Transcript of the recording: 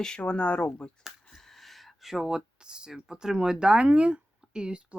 Що вона робить. Що от отримує дані і.